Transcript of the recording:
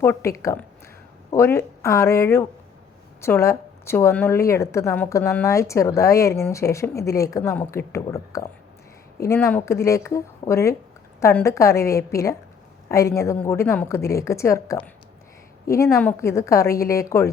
പൊട്ടിക്കാം. ഒരു 6-7 ചുള ചുവന്നുള്ളി എടുത്ത് നമുക്ക് നന്നായി ചെറുതായി അരിഞ്ഞതിന് ശേഷം ഇതിലേക്ക് നമുക്ക് ഇട്ട് കൊടുക്കാം. ഇനി നമുക്കിതിലേക്ക് ഒരു തണ്ട് കറിവേപ്പില അരിഞ്ഞതും കൂടി നമുക്കിതിലേക്ക് ചേർക്കാം. ഇനി നമുക്കിത് കറിയിലേക്ക്.